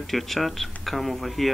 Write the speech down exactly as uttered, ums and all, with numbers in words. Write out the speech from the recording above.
Your chart, come over here.